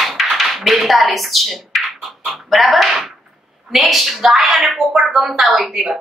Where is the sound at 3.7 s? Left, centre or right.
Centre.